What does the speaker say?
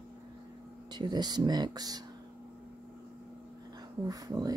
to this mix. Hopefully.